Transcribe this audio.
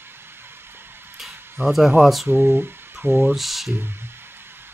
然后再画出波形。